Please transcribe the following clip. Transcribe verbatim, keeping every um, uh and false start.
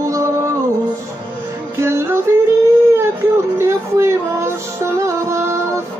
Dos. ¿Quién lo diría que un día fuimos solo voz?